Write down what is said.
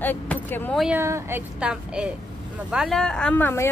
Ето тук е моя, ето там е на Валя, а мама я